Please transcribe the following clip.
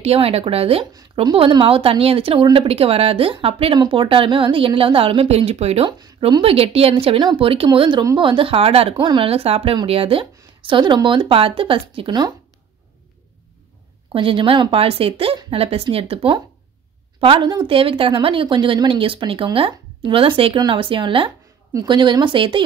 கெட்டியாகவும் ஆகிடக்கூடாது. ரொம்ப வந்து மாவு தண்ணியாக இருந்துச்சுன்னா உருண்டை பிடிக்க வராது. அப்படியே நம்ம போட்டாலுமே வந்து எண்ணெயில் வந்து அவ்வளோமே பிரிஞ்சு போயிடும். ரொம்ப கெட்டியாக இருந்துச்சு அப்படின்னா நம்ம பொரிக்கும் போது வந்து ரொம்ப வந்து ஹார்டாக இருக்கும், நம்மளால சாப்பிட முடியாது. ஸோ வந்து ரொம்ப வந்து பார்த்து பசைஞ்சிக்கணும். கொஞ்சம் கொஞ்சமாக நம்ம பால் சேர்த்து நல்லா பிசைஞ்சு எடுத்துப்போம். பால் வந்து உங்கள் தேவைக்கு தகுந்த மாதிரி நீங்கள் கொஞ்சம் கொஞ்சமாக நீங்கள் யூஸ் பண்ணிக்கோங்க. இவ்வளோ தான் சேர்க்கணும்னு அவசியம் இல்லை. நீங்கள் கொஞ்சம் கொஞ்சமாக சேர்த்து.